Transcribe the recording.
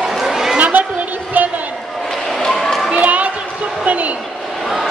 Number 27, Viraj and Sukhmani.